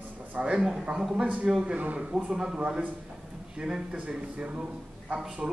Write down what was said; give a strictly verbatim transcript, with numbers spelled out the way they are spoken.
Sabemos, estamos convencidos de que los recursos naturales tienen que seguir siendo absolutamente.